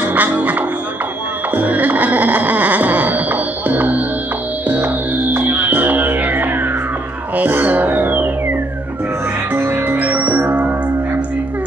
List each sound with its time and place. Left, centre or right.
0.1 s music: right
1.5 s a sound: right
4.6 s music: right